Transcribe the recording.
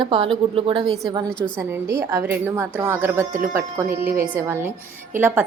పాలు గుడ్లు కూడా వేసే వాళ్ళని చూశానండి. అవి రెండు మాత్రం అగరబత్తులు పట్టుకొని వెళ్ళి వేసేవాళ్ళని. ఇలా.